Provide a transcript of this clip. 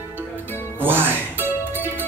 Why?